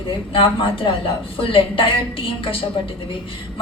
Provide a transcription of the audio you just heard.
ನಾವು ಮಾತ್ರ ಅಲ್ಲ, full entire team ಕಷ್ಟಪಟ್ಟಿದ್ದೀವಿ.